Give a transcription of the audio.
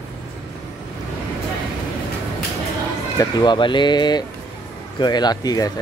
Kita keluar balik ke LRT guys.